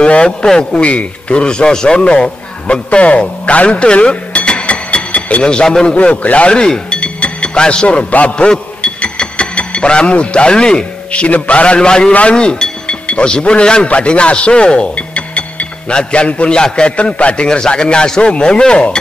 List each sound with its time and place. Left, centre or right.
0.0 s a man's voice: centre
5.9 s speech: left
8.5 s a sound: centre
11.1 s a man's voice: left